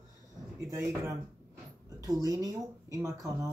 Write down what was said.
I da igram tu liniju, ima kao na.